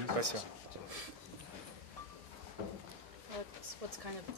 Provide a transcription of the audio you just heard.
Спасибо. What's kind of